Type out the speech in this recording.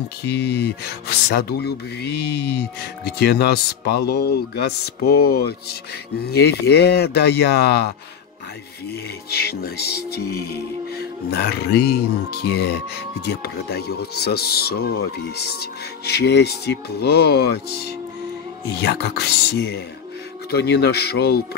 В саду любви, где нас полол Господь, не ведая о вечности, на рынке, где продается совесть, честь и плоть. И я, как все, кто не нашел.